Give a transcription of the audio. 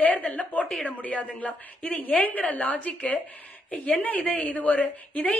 தேர்தல்ல போட்டியிட முடியாதுங்களா? இது ஏங்கிற லாஜிக்கு என்ன? இது ஒரு இதை.